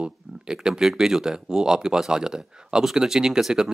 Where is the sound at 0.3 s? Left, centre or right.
Centre.